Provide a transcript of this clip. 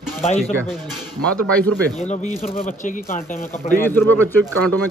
22 रुपए की। मात्र 22 रुपए। ये लो 20 रुपए बच्चे की कांटे में कपड़े। 20 रुपए बच्चों के कांटों में।